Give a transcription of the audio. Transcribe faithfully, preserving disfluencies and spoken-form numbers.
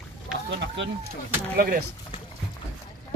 អរគុណអរគុណ Look at this.